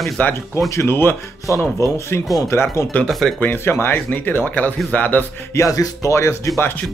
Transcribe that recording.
Amizade continua, só não vão se encontrar com tanta frequência mais, nem terão aquelas risadas e as histórias de bastidores.